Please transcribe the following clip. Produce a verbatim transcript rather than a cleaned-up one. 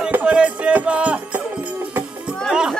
করেছে মা।